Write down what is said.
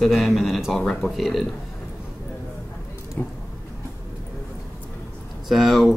To them, and then it's all replicated. So